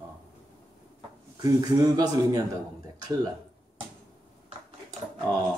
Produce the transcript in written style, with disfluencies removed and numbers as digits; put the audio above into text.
그것을 의미한다고 보면 돼. 칼날.